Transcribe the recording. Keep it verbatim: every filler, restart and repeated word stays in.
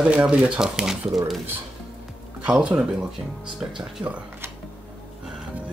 I think that'll be a tough one for the Roos. Carlton have been looking spectacular. Um,